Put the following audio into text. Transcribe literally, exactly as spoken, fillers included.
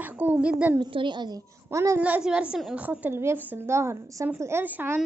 جدا بالطريقة دي. وأنا دلوقتي برسم الخط اللي بيفصل ظهر سمكة القرش عن.